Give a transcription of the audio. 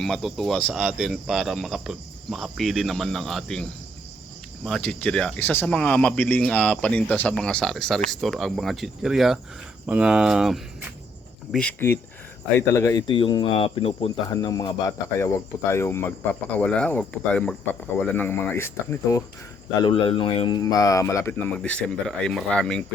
Matutuwa sa atin para makapili naman ng ating mga chichirya. Isa sa mga mabiling paninda sa mga sari-sari store ang mga chichirya, mga biscuit ay talaga ito yung pinupuntahan ng mga bata, kaya wag po tayo magpapakawala, wag po tayo magpapakawala ng mga stock nito, lalo-lalo ngayon malapit na mag-December ay maraming.